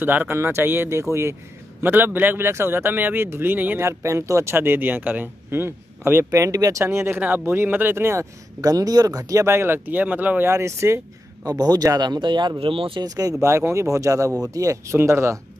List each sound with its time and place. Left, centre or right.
0.0 s speech: right
3.8 s speech: right
4.6 s speech: right
6.3 s speech: right
6.8 s speech: right
7.2 s speech: right
8.5 s speech: right
9.5 s speech: right
10.5 s speech: right
11.4 s speech: right
13.0 s speech: right
13.4 s speech: right
14.5 s speech: right
14.9 s speech: right